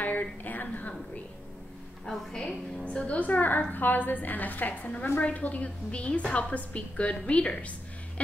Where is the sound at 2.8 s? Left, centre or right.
Left.